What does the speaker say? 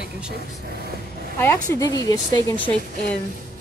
Steak and Shakes. I actually did eat a Steak and Shake in